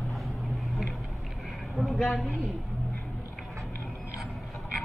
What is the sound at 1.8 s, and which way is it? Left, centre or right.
Speech, centre.